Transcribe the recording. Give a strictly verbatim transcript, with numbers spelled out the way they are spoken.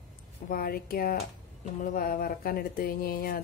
വാഴയ്ക്ക നമ്മൾ വറക്കാനെടുത്ത് കഴിഞ്ഞ് കഴിഞ്ഞാൽ.